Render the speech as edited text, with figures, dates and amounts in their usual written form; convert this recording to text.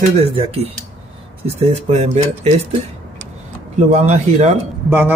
Desde aquí, si ustedes pueden ver este, lo van a girar, van a